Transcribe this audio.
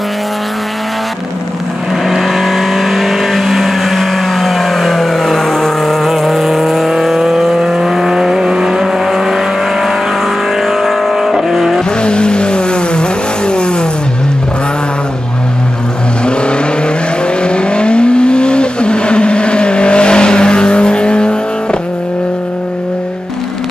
(no speech)